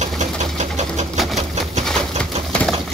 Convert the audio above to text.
(no speech)